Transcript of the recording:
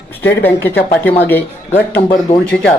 State बँकेच्या पाठीमागे, गट नंबर 204.